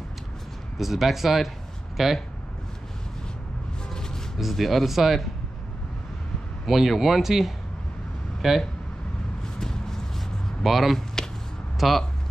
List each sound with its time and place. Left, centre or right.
0.7 s speech: centre
3.9 s a sound: centre
4.4 s speech: centre
6.6 s speech: centre
9.6 s vehicle: centre
10.6 s speech: centre
11.2 s a sound: centre
11.8 s speech: centre